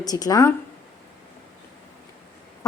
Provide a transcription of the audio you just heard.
வச்சுக்கலாம்.